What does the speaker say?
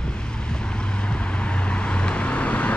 (no speech)